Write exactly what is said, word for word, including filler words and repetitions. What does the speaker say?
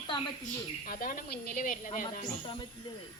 കുത്താൻ പറ്റില്ലേ? അതാണ് മുന്നിൽ വരുന്നത്, അതാണ്. കുത്താൻ പറ്റില്ലേ?